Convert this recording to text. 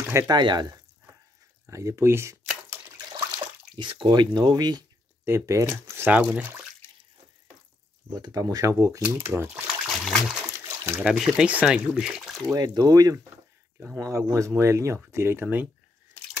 Retalhada. Aí depois escorre de novo e tempera, salga, né? Bota pra murchar um pouquinho e pronto. Agora a bicha tem sangue, viu, bicho? Tu é doido. Aqui arrumar algumas moelinhas, ó. Tirei também.